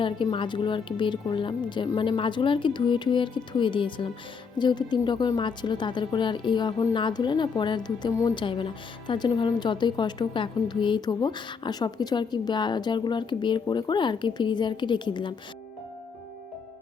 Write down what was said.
আর কি মাছগুলো আর কি বের করলাম, যে মানে মাছগুলো আর কি ধুয়ে ঠুয়ে আর কি ধুয়ে দিয়েছিলাম। যেহেতু তিন রকমের মাছ ছিল, তাড়াতাড়ি করে আর এই এখন না ধুলে না পরে আর ধুতে মন চাইবে না, তার জন্য ভাবলাম যতই কষ্ট হোক এখন ধুয়েই থবো। আর সব কিছু আর কি বাজারগুলো আর কি বের করে করে আর কি ফ্রিজে আর কি রেখে দিলাম।